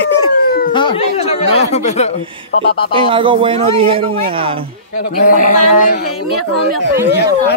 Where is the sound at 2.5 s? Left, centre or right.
Left.